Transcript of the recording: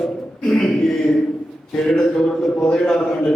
ഈ ചെടിയുടെ ചുവട്ടിൽ പുതയിടാൻ വേണ്ടി.